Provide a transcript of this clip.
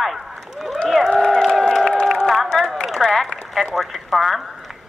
He has participated in soccer, track at Orchard Farm.